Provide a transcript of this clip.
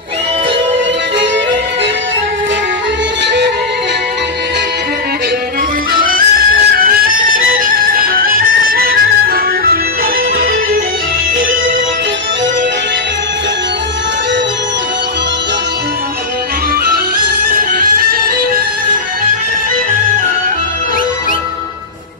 (no speech)